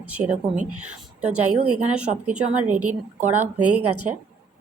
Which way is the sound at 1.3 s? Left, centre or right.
Right.